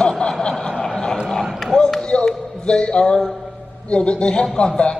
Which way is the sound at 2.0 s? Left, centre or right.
Left.